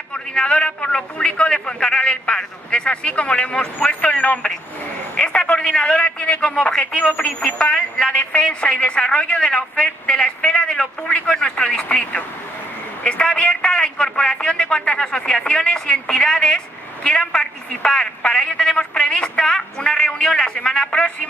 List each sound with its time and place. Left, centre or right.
0.1 s a man's voice: centre